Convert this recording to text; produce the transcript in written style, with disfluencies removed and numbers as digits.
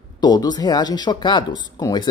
Todos reagem chocados, com exceção